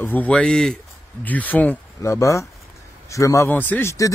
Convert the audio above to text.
Vous voyez du fond là-bas. Je vais m'avancer.